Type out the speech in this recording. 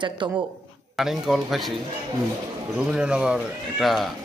Tongo. Running call পাইছি রবীন্দ্রনগর একটা।